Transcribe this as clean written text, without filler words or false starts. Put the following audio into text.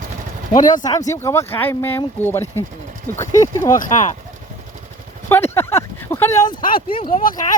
หัวเดียว 30 เขาว่าขายแม่มึงกูบัดนี้ ว่าค่า หัวเดียว 30 เขาว่าขาย